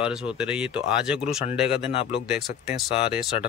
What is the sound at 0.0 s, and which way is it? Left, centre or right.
Speech, centre.